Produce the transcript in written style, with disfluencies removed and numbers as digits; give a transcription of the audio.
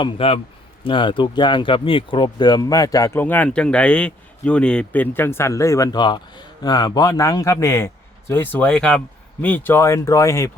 ครับทุกอย่างครับมีครบเดิมมาจากโรงงานจังไดอยู่นี่เป็นจังสันเลยวันเถาะ เบาะหนังครับนี่ สวยๆครับ มีจอ Android ให้